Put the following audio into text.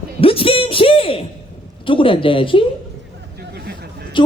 눈치게임 시! 쪼그려 앉아야지.